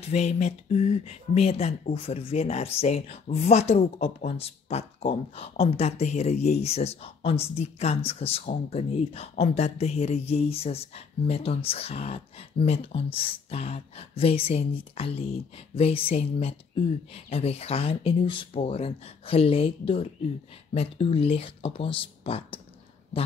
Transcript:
Wij met u meer dan overwinnaars zijn, wat er ook op ons pad komt, omdat de Heere Jezus ons die kans geschonken heeft, omdat de Heere Jezus met ons gaat, met ons staat. Wij zijn niet alleen, wij zijn met u en wij gaan in uw sporen, geleid door u, met uw licht op ons pad.